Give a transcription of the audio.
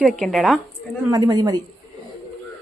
വെക്കണ്ടേടാ. മതി മതി മതി.